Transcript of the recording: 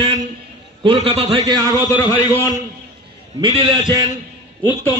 কলকাতা থেকে আগত রেফারিগণ, মিডিলে আছেন উত্তম।